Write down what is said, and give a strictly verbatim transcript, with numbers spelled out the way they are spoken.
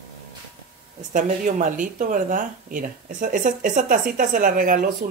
Está medio malito, ¿verdad? Mira, esa, esa, esa tacita se la regaló su